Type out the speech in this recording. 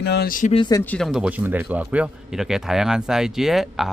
는 11cm 정도 보시면 될 것 같고요. 이렇게 다양한 사이즈의